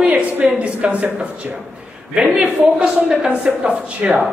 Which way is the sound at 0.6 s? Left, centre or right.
Right.